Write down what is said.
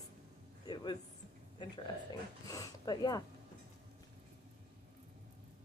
It was interesting. But yeah.